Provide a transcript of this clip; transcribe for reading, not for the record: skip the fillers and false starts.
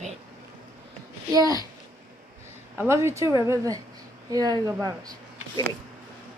Yeah. I love you too, Ribbit, but you gotta go by myself. Ribbit.